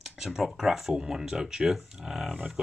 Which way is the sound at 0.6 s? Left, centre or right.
Centre.